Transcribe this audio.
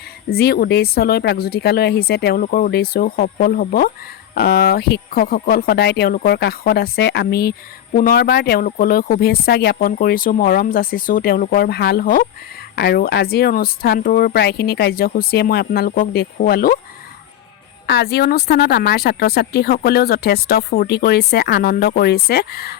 যি উদ্দেশ্য লৈ প্ৰাগজ্যোতিকালৈ আহিছে, তেওঁলোকৰ উদ্দেশ্যও সফল হ'ব। শিক্ষকসকল সদায় তেওঁলোকৰ কাষত আছে। আমি পুনৰবাৰ তেওঁলোকলৈ শুভেচ্ছা জ্ঞাপন কৰিছোঁ, মৰম যাচিছোঁ, তেওঁলোকৰ ভাল হওক। আৰু আজিৰ অনুষ্ঠানটোৰ প্ৰায়খিনি কাৰ্যসূচীয়ে মই আপোনালোকক দেখুৱালোঁ। আজি অনুষ্ঠানত আমাৰ ছাত্ৰ ছাত্ৰীসকলেও যথেষ্ট ফূৰ্তি কৰিছে, আনন্দ কৰিছে।